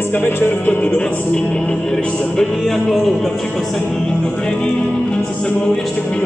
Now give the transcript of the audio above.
Dneska večer vpletu do vlasů, když se vlní jak louka při kosení, to chvění, co sebou ještě chvíli.